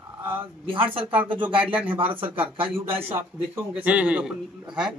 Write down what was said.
बिहार सरकार का जो गाइडलाइन है, भारत सरकार का यूडाइस आप देखे होंगे सब जगह पर है।